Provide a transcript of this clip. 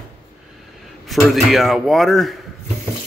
For the water.